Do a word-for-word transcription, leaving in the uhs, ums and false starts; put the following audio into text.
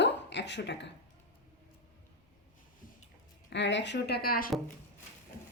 একশো টাকা। আর একশো টাকা।